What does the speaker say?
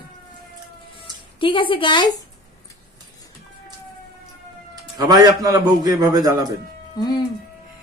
ঠিক আছে গাইস। সবাই আপনারা বউকে এভাবে জ্বালাবেন। হুম।